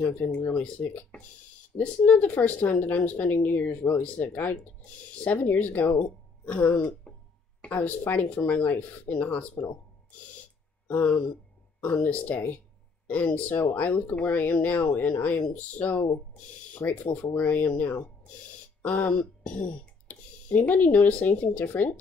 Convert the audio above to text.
I've been really sick. This is not the first time that I'm spending New Year's really sick. 7 years ago, I was fighting for my life in the hospital on this day. And so I look at where I am now, and I am so grateful for where I am now. Anybody notice anything different?